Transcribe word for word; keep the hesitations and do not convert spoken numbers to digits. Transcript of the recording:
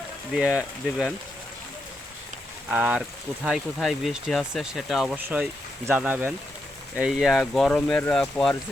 দিয়ে দিবেন। আর কোথায় কোথায় বৃষ্টি হচ্ছে সেটা অবশ্যই জানাবেন। এই গরমের পর।